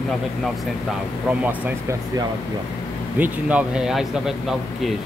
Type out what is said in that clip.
99 centavos. Promoção especial aqui, ó. R$ 29,99 queijo.